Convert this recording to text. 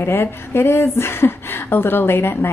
It is a little late at night.